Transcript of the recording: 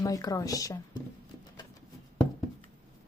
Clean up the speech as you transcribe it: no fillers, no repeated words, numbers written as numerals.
Найкраще.